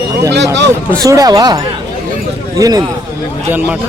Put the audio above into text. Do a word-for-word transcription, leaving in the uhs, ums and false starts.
అదే అన్నమాట. ఇప్పుడు చూడావా? ఈనింది. అదే అనమాట.